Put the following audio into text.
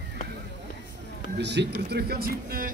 We zeker terug gaan zien.